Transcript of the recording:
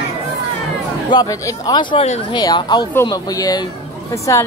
Robert, if Ice Rider is here, I'll film it for you. But sadly,